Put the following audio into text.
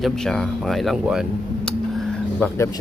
Job siya, mga ilang buwan. Back job siya.